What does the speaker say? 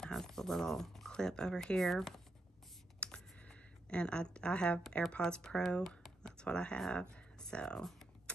It has the little clip over here. And I have AirPods Pro. That's what I have. So.